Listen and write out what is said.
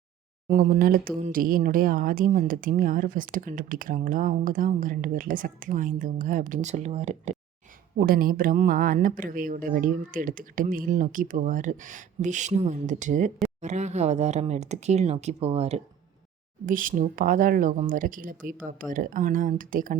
அவங்க முன்னால் தோன்றி என்னுடைய ஆதியும் அந்தத்தையும் யார் ஃபஸ்ட்டு கண்டுபிடிக்கிறாங்களோ அவங்க தான் அவங்க ரெண்டு பேரில் சக்தி வாய்ந்தவங்க அப்படின்னு சொல்லுவார். உடனே பிரம்மா அன்னப்பறவையோட வடிவத்தை எடுத்துக்கிட்டு மேல் நோக்கி போவார். விஷ்ணு வந்துட்டு வராக அவதாரம் எடுத்து கீழ் நோக்கி போவார். விஷ்ணு பாதாள லோகம் வர கீழே போய் பார்ப்பார். ஆனால் அந்தத்தை.